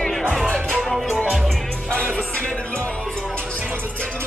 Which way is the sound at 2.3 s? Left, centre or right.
Left.